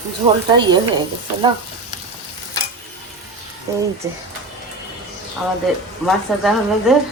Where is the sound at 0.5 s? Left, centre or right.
Centre.